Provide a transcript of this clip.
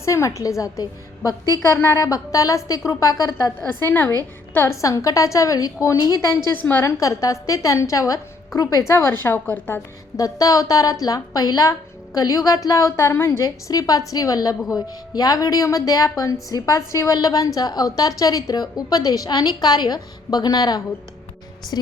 असे म्हटले जाते. भक्ती करणाऱ्या भक्तालाच ते कृपा करतात असे नव्हे, तर संकटाच्या वेळी कोणीही त्यांचे स्मरण करताच ते त्यांच्यावर कृपेचा वर्षाव करतात. दत्त अवतारातला पहिला कलियुगातला अवतार म्हणजे श्रीपाद श्रीवल्लभ होय. या व्हिडिओमध्ये आपण श्रीपाद श्रीवल्लभांचा अवतार चरित्र, उपदेश आणि कार्य बघणार आहोत.